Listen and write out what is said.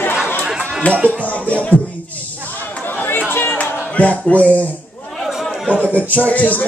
Not because they preach that way, but if the church is